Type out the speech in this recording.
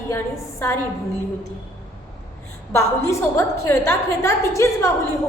आणि सारी भंगली होती. बाहुलीसोबत खेळता खेळता तिचीच बाहुली.